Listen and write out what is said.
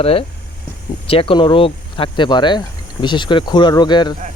যে কোনো রোগ থাকতে পারে, বিশেষ করে খুরা রোগের।